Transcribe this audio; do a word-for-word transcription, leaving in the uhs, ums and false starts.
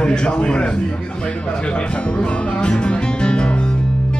Gentlemen.